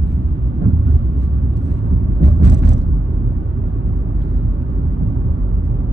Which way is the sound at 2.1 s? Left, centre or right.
Left.